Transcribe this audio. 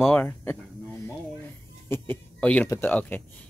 More. No more. Oh, you're going to put the, okay.